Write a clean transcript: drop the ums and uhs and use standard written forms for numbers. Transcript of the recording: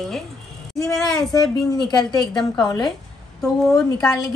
इसी में ना ऐसे बीज निकलते एकदम कौले, तो वो निकालने की।